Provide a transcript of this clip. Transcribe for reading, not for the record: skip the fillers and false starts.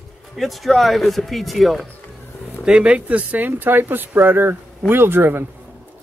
Its drive is a PTO. They make the same type of spreader wheel driven.